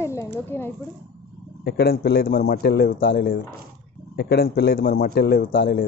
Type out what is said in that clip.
పెళ్ళైంది, ఓకేనా ఇప్పుడు? ఎక్కడైనా పెళ్ళి అయితే మరి మట్టెలు లేవు, తాళే లేదు. ఎక్కడైనా పెళ్ళి అయితే మరి మట్టెలు లేవు, తాళే లేదు.